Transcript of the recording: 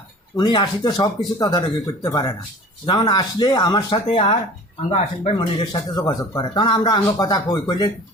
উনি আসিতে সব কিছু তদারকি করতে পারে না। যেমন আসলে আমার সাথে আর আঙ্গ আশিক ভাই মনিরের সাথে যোগাযোগ করে, তখন আমরা আঙ্গ কথা কইলে।